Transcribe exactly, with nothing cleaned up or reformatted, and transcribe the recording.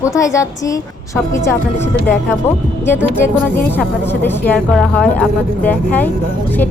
কোথায় যাচ্ছি সব কিছু আপনাদের সাথে দেখাবো। যেহেতু যে কোনো জিনিস আপনাদের সাথে শেয়ার করা হয়, আপনাদের দেখাই।